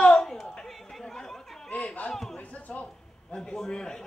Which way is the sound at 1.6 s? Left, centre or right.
Left.